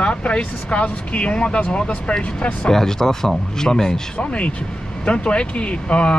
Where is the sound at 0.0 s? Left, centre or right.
Left.